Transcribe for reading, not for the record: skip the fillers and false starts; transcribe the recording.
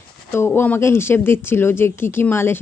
তো ও আমাকে হিসেব দিচ্ছিল যে কী কী মাল।